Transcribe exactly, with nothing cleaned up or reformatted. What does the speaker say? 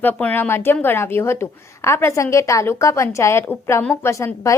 મહત્વપૂર્ણ માધ્યમ ગણાવ્યું હતું. આ પ્રસંગે તાલુકા પંચાયત ઉપપ્રમુખ વસંતભાઈ.